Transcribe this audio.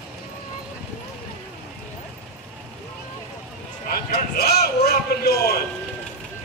We're up and going.